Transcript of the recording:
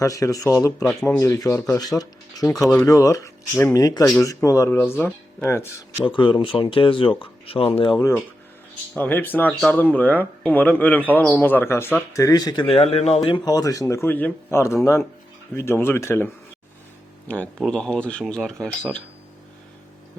Kaç kere su alıp bırakmam gerekiyor arkadaşlar. Çünkü kalabiliyorlar ve minikler, gözükmüyorlar biraz da. Evet, bakıyorum son kez, yok. Şu anda yavru yok. Tamam, hepsini aktardım buraya. Umarım ölüm falan olmaz arkadaşlar. Seri şekilde yerlerini alayım. Hava taşını da koyayım. Ardından videomuzu bitirelim. Evet, burada hava taşımız arkadaşlar.